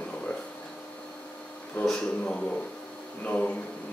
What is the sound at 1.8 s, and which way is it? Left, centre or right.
A man's voice, centre.